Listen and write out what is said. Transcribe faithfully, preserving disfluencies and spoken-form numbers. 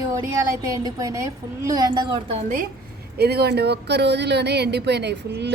వడియాలు అయితే ఎండిపోయినాయి, ఫుల్ ఎండ కొడుతుంది. ఇదిగోండి, ఒక్క రోజులోనే ఎండిపోయినాయి ఫుల్.